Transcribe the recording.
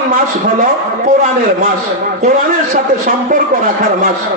মাস হলো কোরআনের মাস, কোরআনের সাথে সম্পর্ক রাখার মাস।